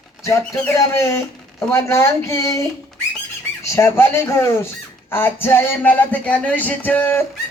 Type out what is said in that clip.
চট্টগ্রামে। তোমার নাম কি? শেফালি ঘোষ। আচ্ছা, এই মেলাতে কেন এসেছো?